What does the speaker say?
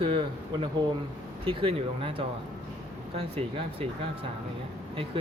คืออุณหภูมิที่ขึ้นอยู่ตรงหน้าจอ 94 94 93 อะไรเงี้ยให้ขึ้น